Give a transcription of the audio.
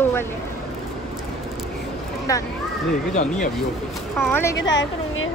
वो वाले। डन। लेके जानी है अभी ऑफिस। हाँ, लेके जाया करूँगी।